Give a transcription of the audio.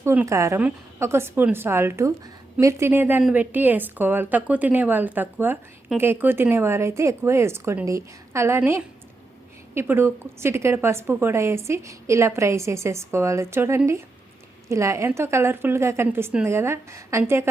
Spoon కారం, ఒక spoon salt. మీరు తినేదాన్ని బట్టి వేసుకోవాలి. తక్కువ తినేవాళ్ళు తక్కువ, ఇంకా ఎక్కువ తినేవారైతే ఎక్కువ వేసుకోండి. అలానే ఇప్పుడు చిటికెడు పసుపు కూడా వేసి ఇలా ఫ్రై చేసేసుకోవాలి. చూడండి, ఇలా ఎంతో కలర్ఫుల్గా కనిపిస్తుంది కదా. అంతే.